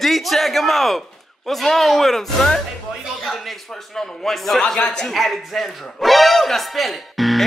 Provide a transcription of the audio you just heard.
D, check him out. What's wrong with him, son? Hey, boy, you going to be the next person on the one. No, I got you. Alexandra. Ooh, now spell it.